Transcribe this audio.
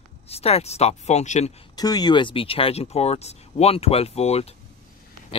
Start stop function, two USB charging ports, one 12 volt, an